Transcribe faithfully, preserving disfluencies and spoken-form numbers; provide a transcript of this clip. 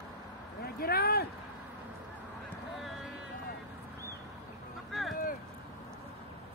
Yeah, get out!